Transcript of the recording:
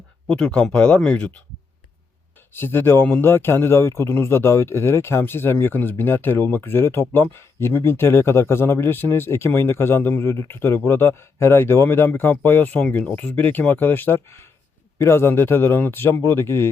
Bu tür kampanyalar mevcut. Siz de devamında kendi davet kodunuzla davet ederek hem siz hem yakınız 1000'er TL olmak üzere toplam 20.000 TL'ye kadar kazanabilirsiniz. Ekim ayında kazandığımız ödül tutarı burada, her ay devam eden bir kampanya. Son gün 31 Ekim arkadaşlar. Birazdan detayları anlatacağım. Buradaki